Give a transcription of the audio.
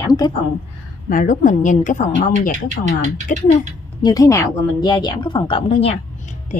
Cái phần mà lúc mình nhìn cái phần mông và cái phần kích nó như thế nào rồi mình gia giảm cái phần cọng thôi nha. Thì.